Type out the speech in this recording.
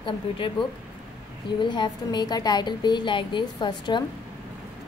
Computer book. You will have to make a title page like this, first term.